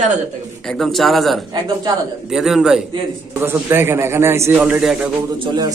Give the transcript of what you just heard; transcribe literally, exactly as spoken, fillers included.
চার হাজার টাকা ভাই। একদম চার হাজার। একদম চার হাজার। দিয়ে দেবেন ভাই? দিয়ে দিছি। দর্শক দেখেন, এখানে আইসি অলরেডি একটা কবুতর চলে আসছে।